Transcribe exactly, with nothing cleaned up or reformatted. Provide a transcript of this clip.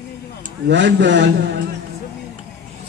White ball.